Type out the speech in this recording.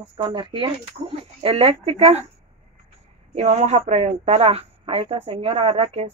Con energía eléctrica. Y vamos a preguntar a esta señora, ¿verdad? Que es.